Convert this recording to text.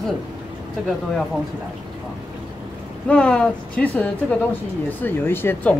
是这个都要封起来啊。那其实这个东西也是有一些重。